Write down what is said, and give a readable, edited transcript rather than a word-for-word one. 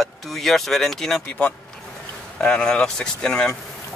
2 years warranty nangpipon. And lo 16 mm.